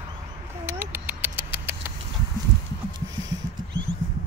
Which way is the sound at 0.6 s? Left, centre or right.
Centre.